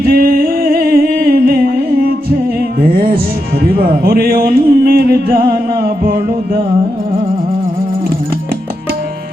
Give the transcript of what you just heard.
জেনেছে। বেশ হরিবল। ওরে অন্যের জানা বড় দায়।